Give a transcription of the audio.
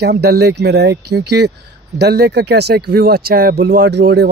कि हम डल लेक में रहे, क्योंकि डल लेक का कैसा एक व्यू अच्छा है, बुलवार्ड रोड है।